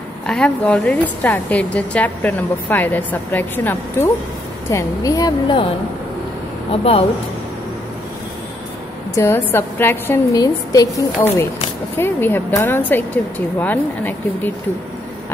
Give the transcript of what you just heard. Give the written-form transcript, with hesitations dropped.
I have already started the chapter number 5, that subtraction up to 10. We have learned about the subtraction means taking away. Okay, we have done also activity 1 and activity 2.